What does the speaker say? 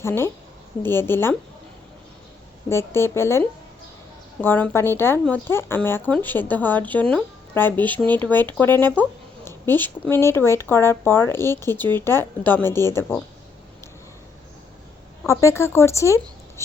এখানে দিয়ে দিলাম। দেখতেই পেলেন গরম পানিটার মধ্যে আমি এখন সেদ্ধ হওয়ার জন্য প্রায় 20 মিনিট ওয়েট করে নেব। 20 মিনিট ওয়েট করার পর এই খিচুড়িটা দমে দিয়ে দেব। অপেক্ষা করছি।